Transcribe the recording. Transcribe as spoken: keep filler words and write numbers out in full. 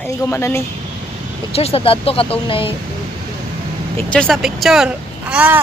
Ay gumana ni. Picture sa dato katong nay. Picture sa picture. Ah.